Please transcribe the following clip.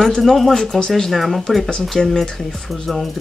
Maintenant, moi je conseille généralement pour les personnes qui aiment mettre les faux ongles.